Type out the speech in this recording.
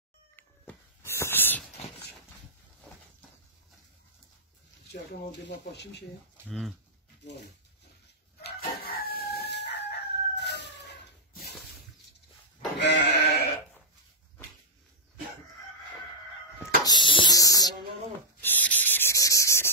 İçerken o bir laf şey. Hı. Var.